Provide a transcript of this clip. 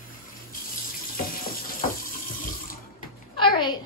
All right,